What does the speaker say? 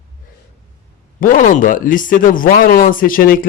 Bu alanda listede var olan seçenekler.